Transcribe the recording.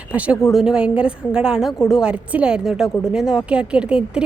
പക്ഷേ കുടുവിന് ഭയങ്കര സങ്കടമാണ്. കുടു കരച്ചിലായിരുന്നു കേട്ടോ. കുടുവിനെ നോക്കിയാക്കി എടുക്കാൻ ഇത്തിരി.